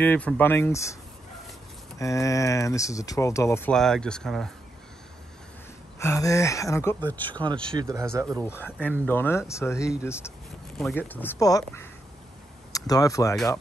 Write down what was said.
Tube from Bunnings, and this is a $12 flag, just kind of there. And I've got the kind of tube that has that little end on it, so he just, when I get to the spot, dive flag up.